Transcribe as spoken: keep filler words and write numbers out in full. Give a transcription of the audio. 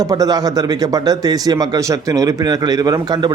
பட்டதாக தெரிவிக்கப்பட்ட தேசிய மக்கள் சக்தியின் உறுப்பினர்கள் இருவரும் கண்டுபிடிக்கப்பட்டனர்.